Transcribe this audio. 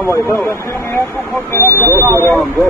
Jai Shri Ram, Jai.